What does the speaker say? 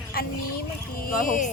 อันนี้เมื่อกี้ 160